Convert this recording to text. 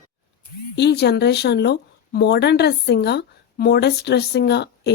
ఈ జనరేషన్లో modern డ్రెస్సింగా, modest డ్రెస్సింగా?